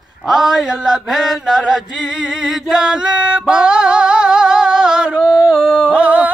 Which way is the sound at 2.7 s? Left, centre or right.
Centre.